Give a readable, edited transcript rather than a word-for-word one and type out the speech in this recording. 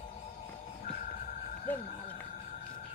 Hvem var det?